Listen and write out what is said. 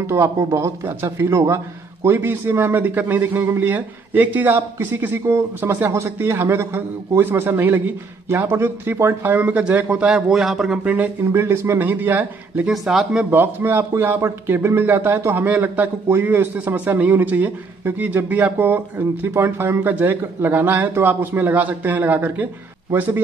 तो आपको बहुत अच्छा फील होगा। कोई भी इसमें हमें दिक्कत नहीं देखने को मिली है। एक चीज़ आप किसी किसी को समस्या हो सकती है, हमें तो कोई समस्या नहीं लगी। यहाँ पर जो 3.5 mm का जैक होता है वो यहाँ पर कंपनी ने इनबिल्ड इसमें नहीं दिया है, लेकिन साथ में बॉक्स में आपको यहाँ पर केबल मिल जाता है। तो हमें लगता है कि कोई भी उससे समस्या नहीं होनी चाहिए, क्योंकि जब भी आपको 3.5 mm का जैक लगाना है तो आप उसमें लगा सकते हैं लगा करके। वैसे भी।